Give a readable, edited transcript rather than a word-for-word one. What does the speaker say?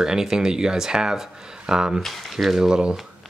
Anything that you guys have. Here are the little